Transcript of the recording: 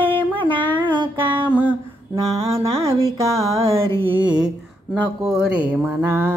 मना काम नाना विकारी, नको रे मना.